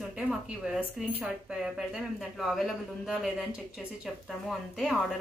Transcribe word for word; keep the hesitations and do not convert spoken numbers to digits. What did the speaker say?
ఉంటే మాకు screen shot పెడితే మేము దాంట్లో అవైలబుల్ ఉందా లేదా అని చెక్ చేసి చెప్తాము, అంతే. ఆర్డర్.